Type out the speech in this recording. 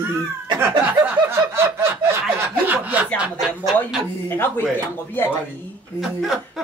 Aya, yu ngovia sya mũthemba ũyu, eka kwĩkĩa ngovia ta ii.